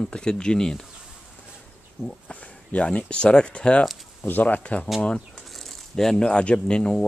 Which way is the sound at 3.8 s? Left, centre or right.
Centre.